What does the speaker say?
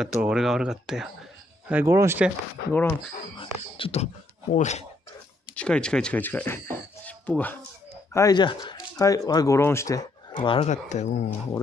った、俺が悪かったよ。はい、ゴロンして。ゴロン。ちょっと、おい。近い近い近い近い。尻尾が。はい、じゃあ、はい、ゴロンして。悪かったよ。うん。俺。